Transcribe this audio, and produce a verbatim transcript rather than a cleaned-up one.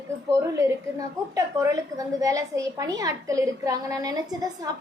பொருள் இருக்குது, நான் கூப்பிட்ட குரலுக்கு வந்து வேலை செய்ய பணி ஆட்கள் இருக்கிறாங்க, நான் நினச்சதை சாப்பிட.